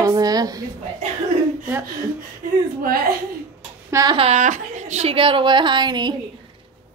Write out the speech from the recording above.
On there. It is wet. Yep. It is wet. Haha. She got a wet hiney. Wait.